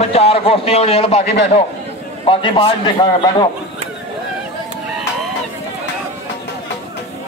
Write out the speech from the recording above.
चार कुश्तियां होनियां न, बाकी बैठो, बाकी बाद च दिक्खांगे, बैठो।